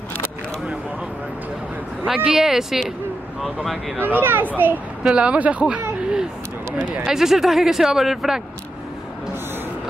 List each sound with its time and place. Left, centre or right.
2.3 s speech: centre
4.0 s speech: right
5.0 s speech: right
5.9 s a sound: centre
7.1 s speech: centre